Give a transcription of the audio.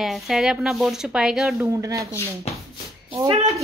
सहज अपना बोर्ड छुपाएगा और ढूंढना है तुम्हें।